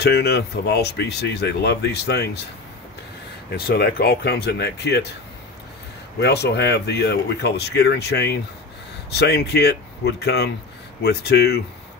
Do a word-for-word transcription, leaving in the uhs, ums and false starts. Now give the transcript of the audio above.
Tuna of all species, they love these things. And so that all comes in that kit. We also have the uh, what we call the skittering chain. Same kit would come with two.